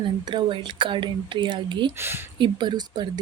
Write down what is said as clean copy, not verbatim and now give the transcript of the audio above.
ನಂತರ wild card ಎಂಟ್ರಿಯಾಗಿ ಇಬ್ಬರು ಸ್ಪರ್ಧಿಗಳು.